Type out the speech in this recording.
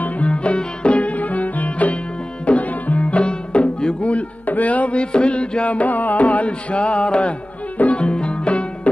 يقول بيضي في الجمال شارة.